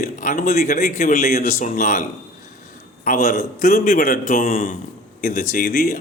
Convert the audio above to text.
அனுமதி கிடைக்கவில்லை என்று சொன்னால் அவர் திரும்பிவிடட்டும். இந்த செய்தி.